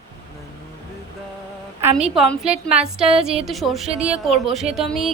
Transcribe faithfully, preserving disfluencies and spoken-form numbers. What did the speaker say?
আমি পমফ্রেট মাছটা যেহেতু সর্ষে দিয়ে করব, সেহেতু আমি।